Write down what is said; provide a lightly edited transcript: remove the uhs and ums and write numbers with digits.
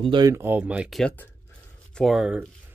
Rundown of my kit for